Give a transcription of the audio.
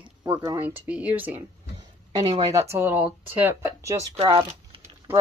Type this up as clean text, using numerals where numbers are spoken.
We're going to be using. Anyway, that's a little tip. Just grab.